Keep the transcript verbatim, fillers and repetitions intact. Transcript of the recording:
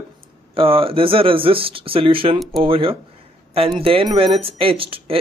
Uh, there's a resist solution over here, and then when it's etched,